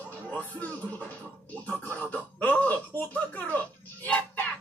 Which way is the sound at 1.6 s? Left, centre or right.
Left.